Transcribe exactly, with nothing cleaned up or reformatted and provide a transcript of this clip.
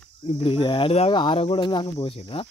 ఇప్పుడు ఇది ఏడు దాకా ఆరగూడెం దాకా పోసిర్రా?